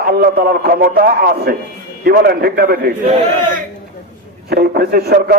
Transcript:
আল্লাহ তাআলার ক্ষমতা আছে। কি বলেন, ঠিক না বেঠিক? সেই ফ্যাসিস্ট সরকার।